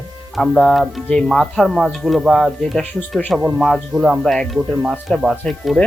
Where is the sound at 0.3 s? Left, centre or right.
Centre.